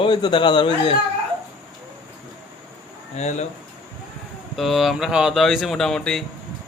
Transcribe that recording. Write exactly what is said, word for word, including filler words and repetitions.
ওই তো দেখা যাবে, ওই যে হ্যালো। তো আমরা খাওয়া দাওয়া হয়েছে মোটামুটি।